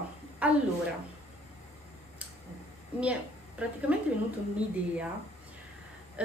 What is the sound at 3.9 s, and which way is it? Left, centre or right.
Speech, centre.